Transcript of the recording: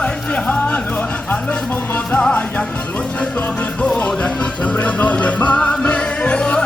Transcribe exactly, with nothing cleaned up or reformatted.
Галю, Галю ж молодая, лучше тобі буде, чим рідної мами.